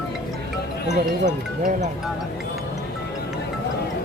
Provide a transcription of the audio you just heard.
ઉભર ઉભર.